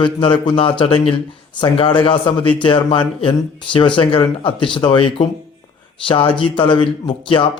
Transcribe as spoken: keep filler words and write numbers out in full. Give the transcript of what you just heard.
നടക്കുന്ന ചടങ്ങിൽ സംഘാടക സമിതി ചെയർമാൻ എൻ ശിവശങ്കരൻ അധ്യക്ഷത വഹിക്കും. ഷാജി തലവിൽ മുഖ്യ.